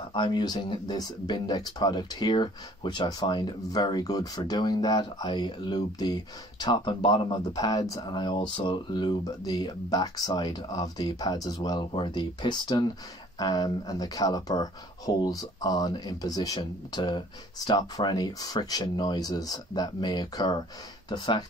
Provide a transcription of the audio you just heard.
I'm using this Bindex product here, which I find very good for doing that. I lube the top and bottom of the pads, and I also lube the back side of the pads as well, where the piston and the caliper holds on in position to stop for any friction noises that may occur. The fact